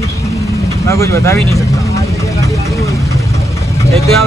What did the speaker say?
मैं कुछ बता भी नहीं सकता। एक तो यहाँ।